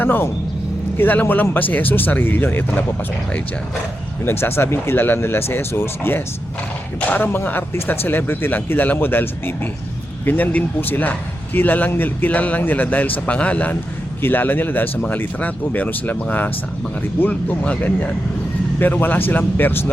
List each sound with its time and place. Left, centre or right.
0.0 s speech: left
4.3 s speech: left
17.2 s speech: centre